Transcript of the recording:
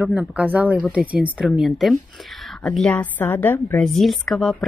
Подробно показала и вот эти инструменты для сада бразильского.